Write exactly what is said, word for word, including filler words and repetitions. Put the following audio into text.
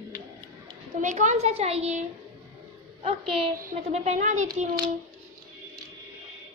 तुम्हें कौन सा चाहिए? ओके, मैं तुम्हें पहना देती हूँ।